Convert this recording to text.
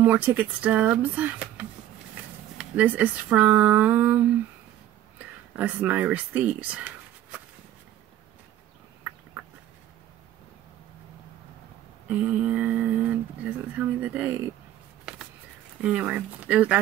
More ticket stubs. This is from, this is my receipt. And it doesn't tell me the date. Anyway,